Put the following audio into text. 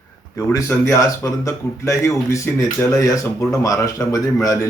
तेवढी संधी आजपर्यंत कुठल्याही ओबीसी नेत्याला या संपूर्ण महाराष्ट्रामध्ये मिळालेली.